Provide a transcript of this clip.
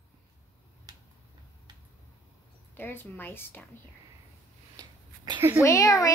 There's mice down here. Where